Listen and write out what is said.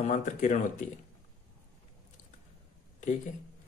समांतर किरण होती है, ठीक है।